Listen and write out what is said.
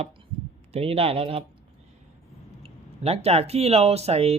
ตัวนี้ได้แล้วนะครับ หลังจากที่เราใส่